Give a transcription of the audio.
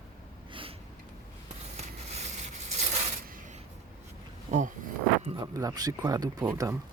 O, dla przykładu podam.